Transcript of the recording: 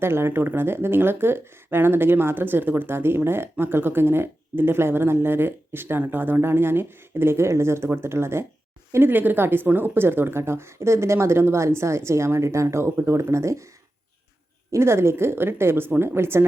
എള്ളാണ് ഇട്ട് കൊടുക്കുന്നത്. ഇത് നിങ്ങൾക്ക് വേണമെന്നുണ്ടെങ്കിൽ മാത്രം ചേർത്ത് കൊടുത്താൽ മതി. ഇവിടെ മക്കൾക്കൊക്കെ ഇങ്ങനെ ഇതിന്റെ ഫ്ലേവർ നല്ലൊരു ഇഷ്ടമാണ് കേട്ടോ. അതുകൊണ്ടാണ് ഞാൻ ഇതിലേക്ക് എള്ള് ചേർത്ത് കൊടുത്തിട്ടുള്ളത്. ഇനി ഇതിലേക്ക് ഒരു 1/4 ടീസ്പൂൺ ഉപ്പ് ചേർത്ത് കൊടുക്കാം കേട്ടോ. ഇത് ഇതിന്റെ മധുരം ഒന്ന് ബാലൻസ് ചെയ്യാൻ വേണ്ടിയിട്ടാണ് കേട്ടോ ഉപ്പിട്ട് കൊടുക്കുന്നത്. ഇനി അതിലേക്ക് ഒരു ടേബിൾ സ്പൂൺ വെളിച്ചെണ്ണ.